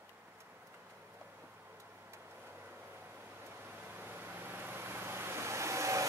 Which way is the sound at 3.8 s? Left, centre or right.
Right.